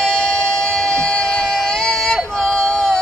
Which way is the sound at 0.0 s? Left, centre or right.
Centre.